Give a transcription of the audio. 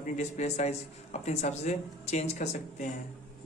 अपनी display size अपने हिसाब से चेंज कर सकते हैं।